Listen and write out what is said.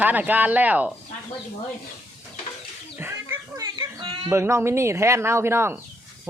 ถานการณ์แล้ว เบิ่งน้องมินนี่แทนเอาพี่น้อง.